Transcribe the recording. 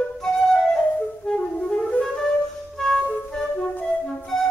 (no speech)